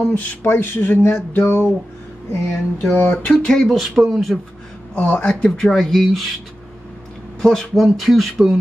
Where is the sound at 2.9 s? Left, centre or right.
Left.